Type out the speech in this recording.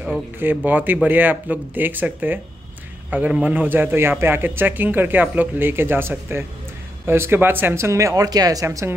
Okay, बहुत ही बढ़िया है, आप लोग देख सकते हैं। अगर मन हो जाए तो यहाँ पे आके चेकिंग करके आप लोग लेके जा सकते हैं। और उसके बाद सैमसंग में और क्या है? सैमसंग।